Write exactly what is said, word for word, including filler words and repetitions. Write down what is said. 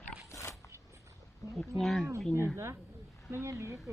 เห็ดย่างพี่น้อง ไม่ใช่หลี